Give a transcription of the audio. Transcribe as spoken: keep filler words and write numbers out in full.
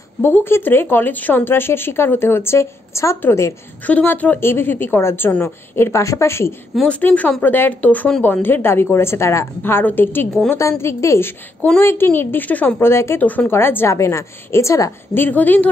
বহু ক্ষেত্রে কলেজ সন্ত্রাসের শিকার হতে হচ্ছে ছাত্রদের, শুধুমাত্র এবিভিপি করার জন্য। এর পাশাপাশি মুসলিম সম্প্রদায়ের তোষণ বন্ধের দাবি করেছে তারা। ভারত একটি গণতান্ত্রিক দেশ, কোনো একটি নির্দিষ্ট সম্প্রদায়কে তোষণ করা যাবে না। এছাড়া দীর্ঘদিন ধরে।